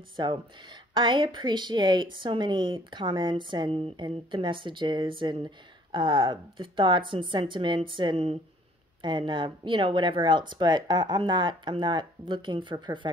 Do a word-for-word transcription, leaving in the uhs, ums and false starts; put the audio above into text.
So I appreciate so many comments and, and the messages and, uh, the thoughts and sentiments and, and, uh, you know, whatever else. But uh, I'm not, I'm not looking for perfection.